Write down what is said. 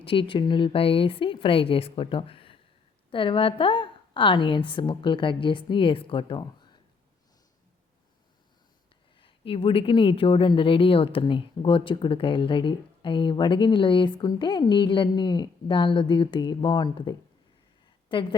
చిన్నులపాయ వేసి ఫ్రై చేసుకోవటం. తర్వాత ఆనియన్స్ ముక్కలు కట్ చేసి వేసుకోవటం. ఈ ఉడికిని చూడండి రెడీ అవుతున్నాయి గోరుచిక్కుడుకాయలు రెడీ. అవి వడగిన్నెలో వేసుకుంటే నీళ్ళన్నీ దానిలో దిగుతాయి, బాగుంటుంది. తడి.